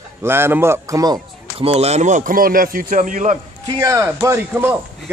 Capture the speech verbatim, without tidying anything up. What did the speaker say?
Line them up. Come on. Come on, line them up. Come on, nephew. Tell me you love me. Keon, buddy, come on.